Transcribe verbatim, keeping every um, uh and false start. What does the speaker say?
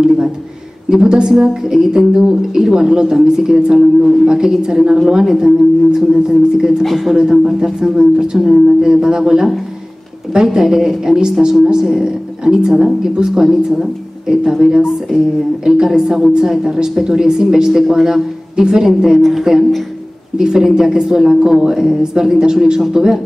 Handi bat. Diputazioak egiten du hiru arlotan bizikidetza landu, bakegintzaren arloan, eta hemen entzun dut bizikidetzako foroetan parte hartzen duen pertsonaren bat badagoela, baita ere aniztasuna, ze anitza da, Gipuzkoa anitza da, eta beraz e, elkar ezagutza eta errespetu hori ezinbestekoa da diferenteen artean, diferenteak ez duelako eh, ezberdintasunik sortu behar.